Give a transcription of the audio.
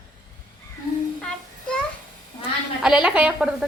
ಅಲ್ಲೆಲ್ಲ ಕೈ ಹಾಕ್ಬಾರ್ದು.